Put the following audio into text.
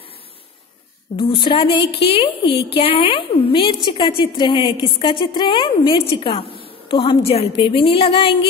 दूसरा देखिए, ये क्या है? मिर्च का चित्र है। किसका चित्र है? मिर्च का। तो हम जल पे भी नहीं लगाएंगे।